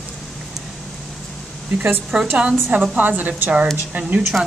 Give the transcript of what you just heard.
Because protons have a positive charge and neutrons